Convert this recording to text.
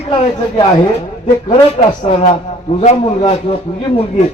करायचं जे आहे ते करत असताना तुझा मुलगा किंवा तुझी मुलगी.